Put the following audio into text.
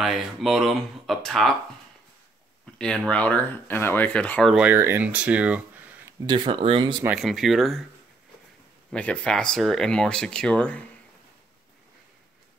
My modem up top and router, and that way I could hardwire into different rooms my computer, make it faster and more secure.